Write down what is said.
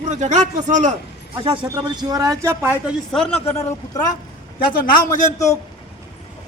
पूर्ण जगात पसरवलं, अशा छत्रपती शिवरायाच्या पायथ्याशी सर न करणारा पुतळा, त्याचं नाव म्हणजे तो.